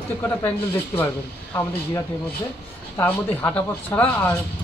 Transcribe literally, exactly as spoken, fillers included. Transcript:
প্রত্যেক কটা প্যান্ডেল দেখতে পারবেন আমাদের জিরাটের মধ্যে। তার মধ্যে হাঁটা পথ ছাড়া আর।